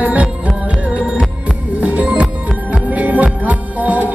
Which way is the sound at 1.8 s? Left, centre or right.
Right.